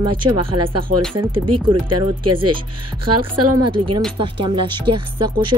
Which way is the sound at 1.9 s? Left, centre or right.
Right.